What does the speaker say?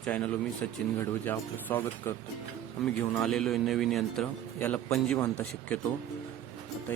Channel मी सचिन घडवजे आपलं स्वागत करतो. आम्ही घेऊन आलेलो आहे नवीन यंत्र, याला पणजी म्हणता शक्यतो. आता.